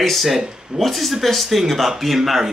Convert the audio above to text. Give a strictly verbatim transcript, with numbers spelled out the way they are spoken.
They said, what is the best thing about being married?